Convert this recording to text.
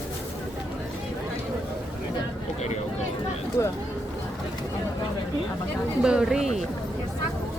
เบอร์รี่